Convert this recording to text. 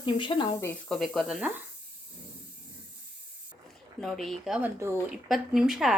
ನಿಮಿಷ ನಾವು ಬೇಯಿಸ್ಕೋಬೇಕು ಅದನ್ನು. ನೋಡಿ, ಈಗ ಒಂದು 20 ನಿಮಿಷ.